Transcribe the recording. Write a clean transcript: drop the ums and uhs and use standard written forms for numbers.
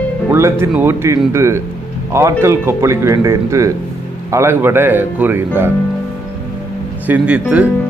உள்ளத்தின் ஊற்றின்று ஆற்றல் கொப்பளிக்க வேண்டும் என்று அழகுபட கூறுகின்றார். சிந்தித்து.